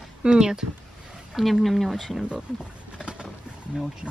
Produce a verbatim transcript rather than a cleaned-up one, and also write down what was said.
Нет. Мне в нем не очень удобно. Не очень.